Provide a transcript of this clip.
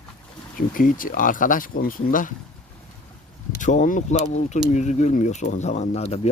Çünkü hiç arkadaş konusunda çoğunlukla Bulut'un yüzü gülmüyor son zamanlarda. Bir